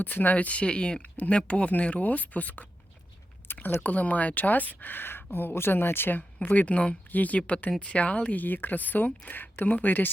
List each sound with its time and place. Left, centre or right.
0.0 s speech: left
3.8 s speech: left
6.1 s speech: left